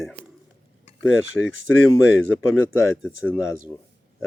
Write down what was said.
Перше, Extreme May, запам'ятайте цю назву.